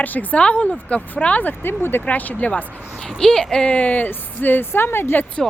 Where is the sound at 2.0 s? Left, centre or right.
Left.